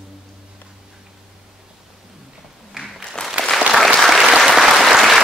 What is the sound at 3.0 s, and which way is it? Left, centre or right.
Applause, left.